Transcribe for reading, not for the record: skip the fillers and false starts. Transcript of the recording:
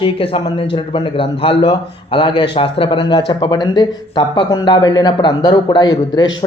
కాశీకి సంబంధించినటువంటి గ్రంథాల్లో అలాగే శాస్త్రపరంగా చెప్పబడింది. తప్పకుండా వెళ్ళినప్పుడు అందరూ కూడా ఈ రుద్రేశ్వర.